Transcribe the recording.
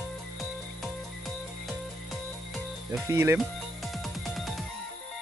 You feel him?